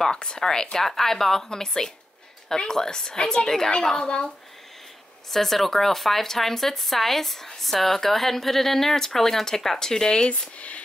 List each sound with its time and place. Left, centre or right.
0.1 s a woman's voice: centre
5.3 s speech: centre; by 10.8 s left